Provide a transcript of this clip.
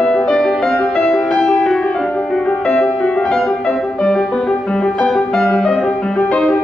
(no speech)